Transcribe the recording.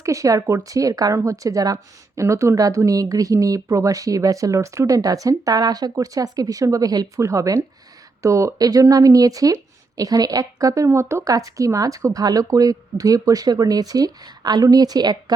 আজকে শেয়ার করছি এর কারণ হচ্ছে যারা নতুন রাঁধুনি, গৃহিণী, প্রবাসী, ব্যাচেলর, স্টুডেন্ট আছেন তারা আশা করছি আজকে ভীষণভাবে হেল্পফুল হবেন। তো এর জন্য আমি নিয়েছি এখানে 1 কাপের মতো কাচকি মাছ, খুব ভালো করে ধুয়ে পরিষ্কার করে নিয়েছি। আলু নিয়েছি 1 কাপ।